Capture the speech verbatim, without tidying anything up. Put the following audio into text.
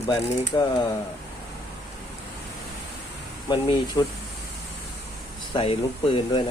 บันนี้ก็ มันมีชุด ใส่ลูกปืนด้วยนะ.